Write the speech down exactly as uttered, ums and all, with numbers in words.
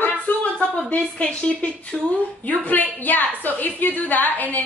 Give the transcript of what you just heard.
Put two on top of this. Can she pick two? You play, yeah. So if you do that and then.